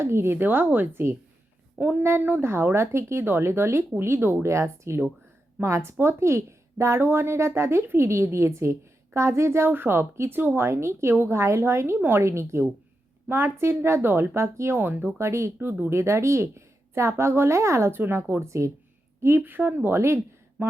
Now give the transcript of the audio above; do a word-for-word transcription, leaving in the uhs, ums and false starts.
ঘিরে দেওয়া হয়েছে। অন্যান্য ধাওড়া থেকে দলে দলে কুলি দৌড়ে আসছিল। মাঝপথে দারোয়ানেরা তাদের ফিরিয়ে দিয়েছে। কাজে যাও সব, কিছু হয়নি, কেউ ঘায়েল হয়নি, মরেনি কেউ। মার্চেন্টরা দল পাকিয়ে অন্ধকারে একটু দূরে দাঁড়িয়ে চাপা গলায় আলোচনা করছেন। গিবসন বলেন।